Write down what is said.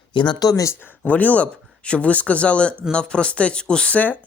І натомість воліла б, щоб ви сказали навпростець усе,